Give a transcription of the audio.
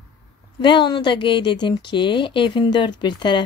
Və onu da qeyd edim ki, evin dörd bir tərəfi.